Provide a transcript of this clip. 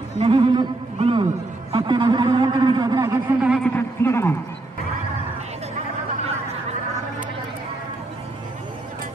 Navy blue captain ᱟᱹᱵᱤᱱ ᱟᱹᱰᱤ ᱞᱚᱜᱚᱱ ᱛᱮᱵᱤᱱ ᱦᱤᱡᱩᱜᱼᱟ, ᱟᱹᱵᱤᱱᱟᱜ ᱜᱮᱢ ᱫᱚ ᱦᱮᱡ ᱥᱮᱴᱮᱨ ᱴᱷᱤᱠ ᱟᱠᱟᱱᱟ।